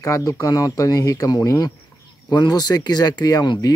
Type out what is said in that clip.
Do canal Antônio Henrique Amorim. Quando você quiser criar um bicho,